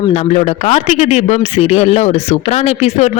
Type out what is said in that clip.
நம்மளோட கார்த்திகை தீபம் சீரியல்ல ஒரு சூப்பரான எபிசோட்.